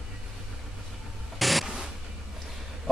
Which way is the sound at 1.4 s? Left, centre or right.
Centre.